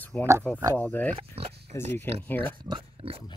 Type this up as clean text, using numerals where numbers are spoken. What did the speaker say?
Wonderful fall day, as you can hear. I'm